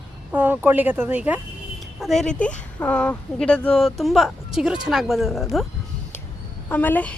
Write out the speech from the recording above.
ಕೊಡ್ಲಿಕತ್ತದ ಈಗ. ಅದೇ ರೀತಿ ಗಿಡದ್ದು ತುಂಬ ಚಿಗುರು ಚೆನ್ನಾಗಿ ಬಂದದ ಅದು. ಆಮೇಲೆ.